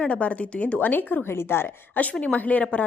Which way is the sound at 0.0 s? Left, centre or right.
Left.